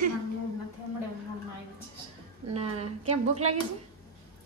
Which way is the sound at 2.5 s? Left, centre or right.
Right.